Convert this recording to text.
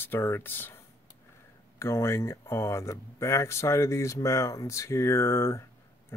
Starts going on the back side of these mountains here.